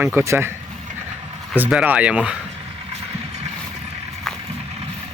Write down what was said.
Це збираємо.